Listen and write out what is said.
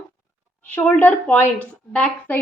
Shoulder points back side.